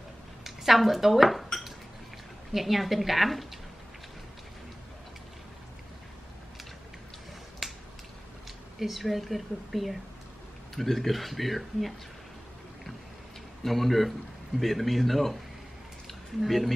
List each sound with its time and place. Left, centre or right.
0.4 s dishes: centre
2.5 s a woman's voice: centre
7.6 s finger snapping: centre
8.7 s a woman's voice: centre
13.7 s a woman's voice: centre
16.4 s a woman's voice: centre